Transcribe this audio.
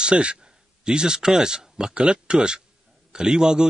Says Jesus Christ, Makalatuas, Kaliwago.